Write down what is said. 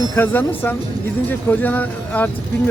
Kazanırsan gidince kocana artık bilmiyorum.